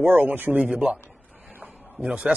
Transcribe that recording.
World once you leave your block. You know, so that's